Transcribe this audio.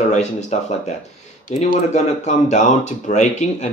And stuff like that. Then you want to gonna come down to braking, and